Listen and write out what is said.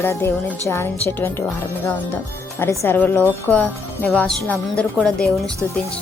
దేవుని ధ్యానించేటువంటి వారముగా ఉందాం. మరి సర్వలోక నివాసులందరూ కూడా దేవుని స్తుతించిన.